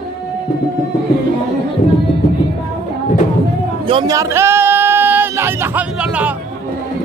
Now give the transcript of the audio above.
Ñoom ñaar, la ilaha illallah.